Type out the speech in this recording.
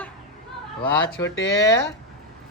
વાહ છોટે.